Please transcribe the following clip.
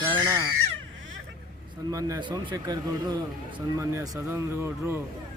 ಕಾರಣ ಸನ್ಮಾನ್ಯ ಸೋಮಶೇಖರ್ ಗೌಡರು, ಸನ್ಮಾನ್ಯ ಸದಾನಂದ ಗೌಡರು.